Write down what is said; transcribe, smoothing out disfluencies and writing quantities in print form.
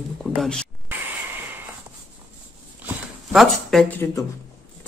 Дальше. 25 рядов.